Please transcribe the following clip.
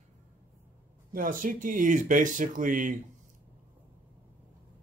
Now, CTE is basically